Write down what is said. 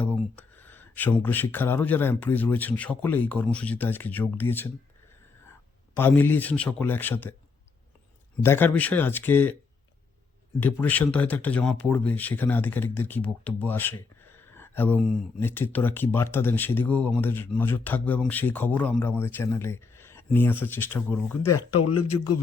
এবং সমগ্র শিক্ষার আরও যারা এমপ্লয়িজ রয়েছেন, সকলে এই কর্মসূচিতে আজকে যোগ দিয়েছেন, পা মিলিয়েছেন সকলে একসাথে। দেখার বিষয়, আজকে ডেপুটেশন তো হয়তো একটা জমা পড়বে, সেখানে আধিকারিকদের কি বক্তব্য আসে এবং নেতৃত্বরা কি বার্তা দেন সেদিকেও আমাদের নজর থাকবে এবং সেই খবরও আমরা আমাদের চ্যানেলে নিয়ে আসার চেষ্টা করব। কিন্তু একটা উল্লেখযোগ্য